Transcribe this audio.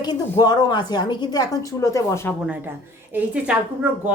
কিন্তু গরম আছে, আমি কিন্তু এখন চুলোতে বসাবো না এটা। এই যে চাল কুমড়ো।